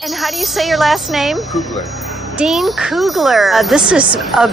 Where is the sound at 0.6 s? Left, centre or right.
Centre.